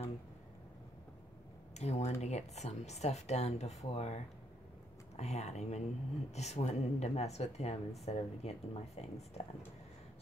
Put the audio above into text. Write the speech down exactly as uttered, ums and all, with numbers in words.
I wanted to get some stuff done before I had him, and just wanted to mess with him instead of getting my things done.